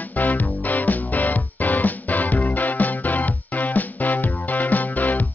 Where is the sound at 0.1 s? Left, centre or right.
Left.